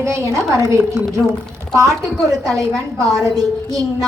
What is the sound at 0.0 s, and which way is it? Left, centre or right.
A woman's voice, right.